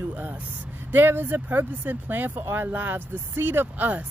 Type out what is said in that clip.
Us. There is a purpose and plan for our lives. The seed of us.